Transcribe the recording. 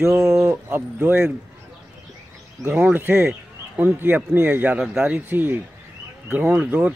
जो अब दो एक ग्राउंड थे उनकी अपनी इजारतदारी थी। ग्राउंड दो।